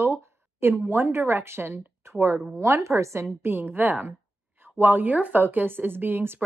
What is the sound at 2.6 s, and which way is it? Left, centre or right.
Speech, right.